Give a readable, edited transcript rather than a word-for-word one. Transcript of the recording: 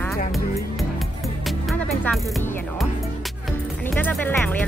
จามจุรี น่าจะเป็นจามจุรีอะเนาะ อันนี้ก็จะเป็นแหล่งเรียน